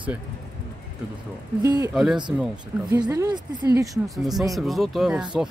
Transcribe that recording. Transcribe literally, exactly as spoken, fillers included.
Педофила. Ви Ален Симеонов се казва. Виждали ли сте се лично с него? Не съм се виждал, той е да. в София.